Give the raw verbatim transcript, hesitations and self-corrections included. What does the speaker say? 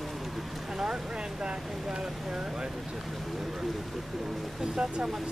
And Art ran back and got a pair. Why does it Because that's how much.